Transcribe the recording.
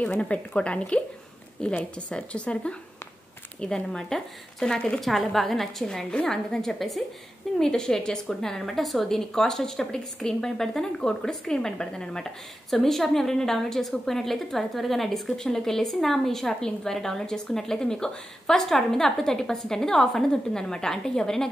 ఏమైనా పెట్టుకోవడానికి ఇలా ఇచ్చేసారు, చూసారుగా, ఇదన్నమాట. సో నాకు ఇది చాలా బాగా నచ్చిందండి, అందుకని చెప్పేసి నేను మీతో షేర్ చేసుకుంటున్నాను అనమాట. సో దీని కాస్ట్ వచ్చేటప్పటికి స్క్రీన్ పైన పెడతాను అండ్ కోడ్ కూడా స్క్రీన్ పైన పెడతాను అనమాట. సో మీ షాప్ని ఎవరైనా డౌన్లోడ్ చేసుకోకపోయినట్లయితే త్వరగా నా డిస్క్రిప్షన్లోకి వెళ్ళేసి నా మీ షాప్ లింక్ ద్వారా డౌన్లోడ్ చేసుకున్నట్లయితే మీకు ఫస్ట్ ఆర్డర్ మీద అప్ టు 30% అనేది ఆఫ్ అనేది ఉంటుందన్నమాట. అంటే ఎవరైనా